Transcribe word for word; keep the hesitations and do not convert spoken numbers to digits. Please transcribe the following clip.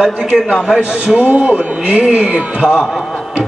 जी के नाम है सुनीता।